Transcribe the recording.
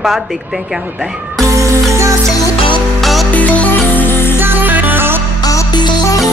बाद देखते हैं क्या होता है।